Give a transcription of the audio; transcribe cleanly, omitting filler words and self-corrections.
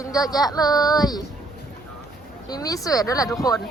เยอะแยะเลย มีมี่สวยด้วยแหละทุกคน